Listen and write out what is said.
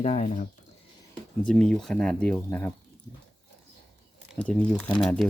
ได้นะครับ มันจะมีอยู่ขนาดเดียวนะครับ มันจะมีอยู่ขนาดเดียว